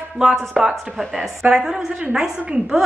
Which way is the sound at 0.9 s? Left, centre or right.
Centre.